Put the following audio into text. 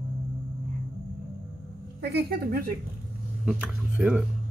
I can hear the music. I can feel it.